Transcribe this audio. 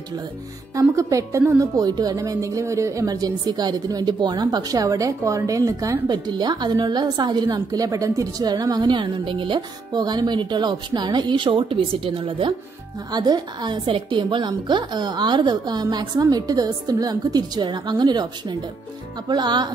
നമുക്ക് പെട്ടെന്നൊന്ന് പോയിട്ട് വരണം, എന്തെങ്കിലും ഒരു എമർജൻസി കാര്യത്തിന് വേണ്ടി പോകണം, പക്ഷെ അവിടെ ക്വാറന്റൈനിൽ നിൽക്കാൻ പറ്റില്ല, അതിനുള്ള സാഹചര്യം നമുക്കില്ല, പെട്ടെന്ന് തിരിച്ചു വരണം. അങ്ങനെയാണെന്നുണ്ടെങ്കിൽ പോകാൻ വേണ്ടിയിട്ടുള്ള ഓപ്ഷനാണ് ഈ ഷോർട്ട് വിസിറ്റ് എന്നുള്ളത്. അത് സെലക്ട് ചെയ്യുമ്പോൾ നമുക്ക് മാക്സിമം 8 ദിവസത്തിനുള്ളിൽ നമുക്ക് തിരിച്ചു വരണം, അങ്ങനെ ഒരു ഓപ്ഷൻ ഉണ്ട്. അപ്പോൾ ആ